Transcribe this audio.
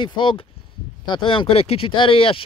Fog, tehát olyankor egy kicsit erélyes.